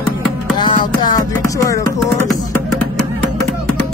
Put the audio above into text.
Downtown Detroit, of course.